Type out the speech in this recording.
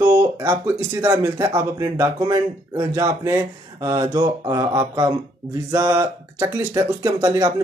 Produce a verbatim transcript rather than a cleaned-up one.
तो आपको इसी तरह मिलता है। आप अपने डॉक्यूमेंट जहाँ अपने जो आपका वीज़ा चेकलिस्ट है उसके मुतालिक आपने।